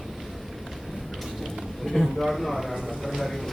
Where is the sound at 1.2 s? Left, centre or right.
Centre.